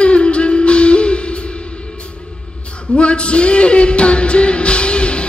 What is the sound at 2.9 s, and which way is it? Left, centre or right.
Music, left.